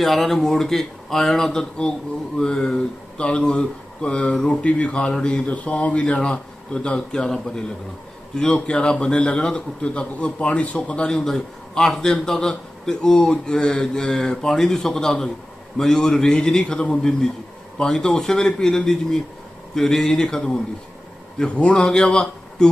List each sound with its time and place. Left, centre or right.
0.0 s speech: centre